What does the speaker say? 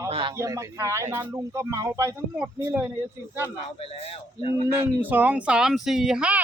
เทียมมาขายนะลุงก็เหมาไปทั้งหมดนี่เลยใน FC ท่าน เหมาไปแล้ว หนึ่งสองสามสี่ห้า